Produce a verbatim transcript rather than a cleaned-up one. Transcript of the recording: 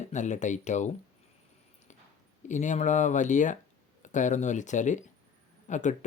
നല്ല ടൈറ്റാവും. ഇനി നമ്മൾ ആ വലിയ കയറൊന്ന് വലിച്ചാൽ ആ കെട്ട്.